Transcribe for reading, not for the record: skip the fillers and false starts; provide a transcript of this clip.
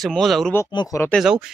মই যাওঁ ৰ'বক, মই ঘৰতে যাওঁ।